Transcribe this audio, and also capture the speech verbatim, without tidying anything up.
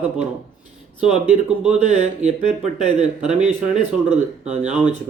போகிறோம். ஸோ அப்படி இருக்கும்போது எப்பேற்பட்ட இது பரமேஸ்வரனே சொல்கிறது, நான் ஞாபகம் வச்சுக்கணும்.